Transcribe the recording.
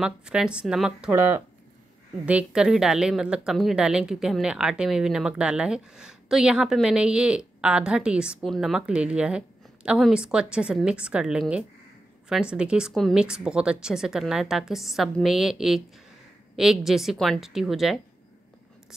नमक फ्रेंड्स, नमक थोड़ा देख कर ही डालें, मतलब कम ही डालें क्योंकि हमने आटे में भी नमक डाला है। तो यहाँ पे मैंने ये आधा टीस्पून नमक ले लिया है। अब हम इसको अच्छे से मिक्स कर लेंगे। फ्रेंड्स देखिए, इसको मिक्स बहुत अच्छे से करना है ताकि सब में ये एक जैसी क्वांटिटी हो जाए।